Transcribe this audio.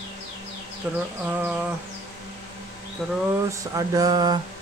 Terus ada.